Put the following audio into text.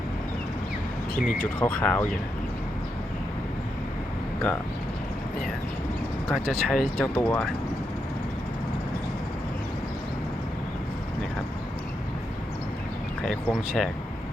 ที่มีจุดขาวๆอยู่นะ ก็ เนี่ย ก็จะใช้เจ้าตัว นี่ครับ ไขควงแฉก